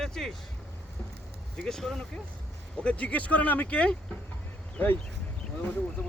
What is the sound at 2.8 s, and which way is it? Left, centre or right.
Speech, centre.